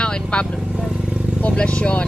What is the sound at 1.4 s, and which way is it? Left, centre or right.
Speech, left.